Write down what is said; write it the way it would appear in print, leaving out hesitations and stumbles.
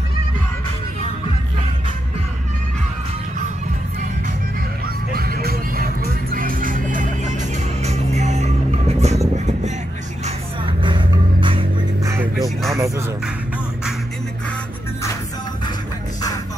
Pretty dope. I don't know if it's a.